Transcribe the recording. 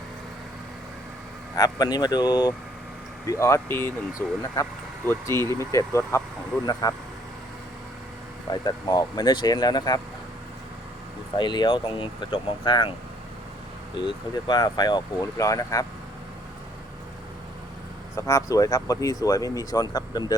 ครับวันนี้มาดู Vios ปี 10 นะครับ ตัว G Limited ตัวท็อปของรุ่นนะครับ ไฟตัดหมอก Minor Change แล้วนะครับ มีไฟเลี้ยวตรงกระจกมองข้าง หรือเขาเรียกว่าไฟออกหูเรียบร้อยนะครับ สภาพสวยครับบอดี้สวยไม่มีชนครับเดิมๆ